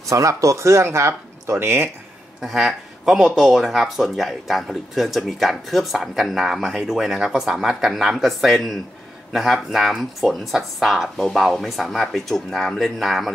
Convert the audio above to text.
สำหรับตัวเครื่องครับตัวนี้นะฮะก็โมโตนะครับส่วนใหญ่การผลิตเครื่องจะมีการเคลือบสารกันน้ำมาให้ด้วยนะครับก็สามารถกันน้ำกระเซ็นนะครับน้ำฝนสัดสาดเบาๆไม่สามารถไปจุ่มน้ำเล่นน้ำอะไร